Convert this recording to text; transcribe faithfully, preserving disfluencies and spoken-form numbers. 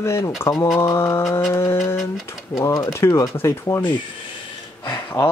Come on. Tw two. I was gonna say twenty. All